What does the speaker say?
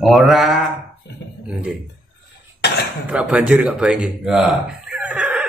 Ora. Nggih. Ora banjir kok bae nggih. Ya.